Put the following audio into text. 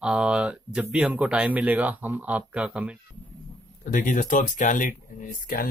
जब भी हमको टाइम मिलेगा हम आपका कमेंट। तो देखिए दोस्तों, अब स्कैन।